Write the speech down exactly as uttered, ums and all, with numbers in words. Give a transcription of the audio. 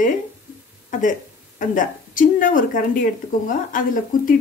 அது அந்த சின்ன ஒரு கரண்டி எடுத்துக்கோங்க, அதில் குத்தி.